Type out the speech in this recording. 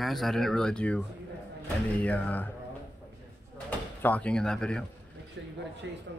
Guys, I didn't really do any talking in that video.